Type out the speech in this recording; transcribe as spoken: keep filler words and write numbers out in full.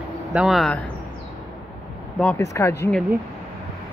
Dá uma, dá uma pescadinha ali.